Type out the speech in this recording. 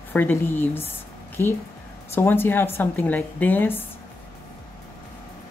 For the leaves. Okay, so once you have something like this,